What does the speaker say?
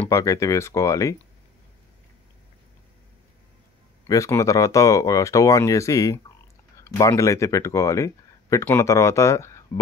పాకు అయితే వేసుకోవాలి. వేసుకున్న తర్వాత స్టవ్ ఆన్ చేసి బాండిల్ అయితే పెట్టుకోవాలి. పెట్టుకున్న తర్వాత.